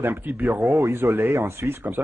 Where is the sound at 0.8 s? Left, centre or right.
Right.